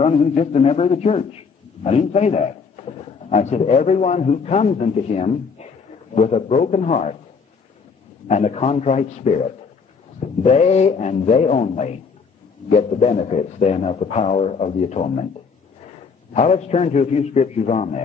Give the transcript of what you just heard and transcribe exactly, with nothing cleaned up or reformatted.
Who's just a member of the church. I didn't say that. I said everyone who comes unto him with a broken heart and a contrite spirit, they and they only get the benefits then of the power of the atonement. Now let's turn to a few scriptures on that.